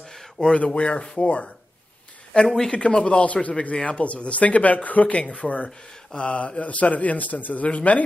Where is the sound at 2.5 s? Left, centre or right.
Centre.